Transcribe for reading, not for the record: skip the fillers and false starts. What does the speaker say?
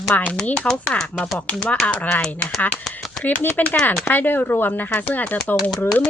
ใบนี้เขาฝากมาบอกคุณว่าอะไรนะคะ คลิปนี้เป็นการอ่านไพ่โดยรวมนะคะ ซึ่งอาจจะตรงหรือไม่